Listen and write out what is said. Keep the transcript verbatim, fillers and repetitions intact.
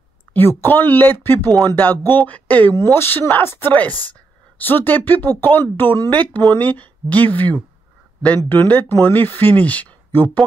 You can't let people undergo emotional stress. So the people can't donate money give you. Then donate money finish. Your pocket.